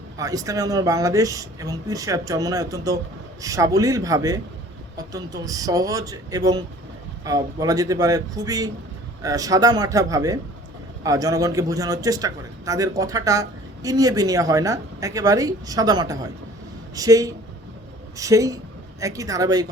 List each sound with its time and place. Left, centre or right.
0.2 s a man's voice: centre